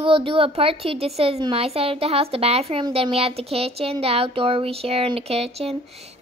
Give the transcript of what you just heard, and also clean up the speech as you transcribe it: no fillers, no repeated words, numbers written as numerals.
We'll do a part two. This is my side of the house, the bathroom. Then we have the kitchen, the outdoor we share in the kitchen.